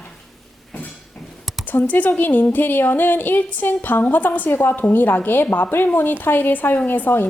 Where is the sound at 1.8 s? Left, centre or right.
Left.